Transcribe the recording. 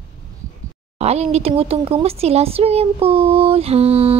Paling ditunggu-tunggu mestilah swimming pool. Ha.